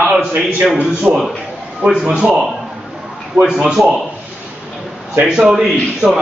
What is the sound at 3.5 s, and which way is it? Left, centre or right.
Speech, centre.